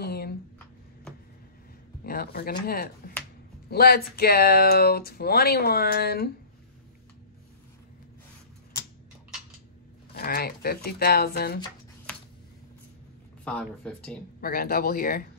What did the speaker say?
Yeah, we're gonna hit. Let's go. 21. All right, 50,000. 5 or 15. We're gonna double here.